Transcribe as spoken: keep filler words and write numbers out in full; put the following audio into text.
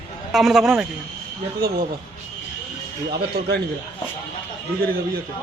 আমরা যাবো না নাকি? ইয়েতে যাবো আবার, এই আবার তরকারি নিবে, দুই গাড়ি যাবো ইয়েতে।